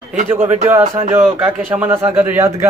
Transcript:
هي جيڪو وڊيو آهي اسان جو ڪاڪي شمن سان گڏ يادگار.